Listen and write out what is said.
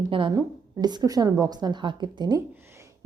ನಾನು ಡಿಸ್ಕ್ರಿಪ್ಷನ್ ಬಾಕ್ಸ್ನಲ್ಲಿ ಹಾಕಿರ್ತೀನಿ.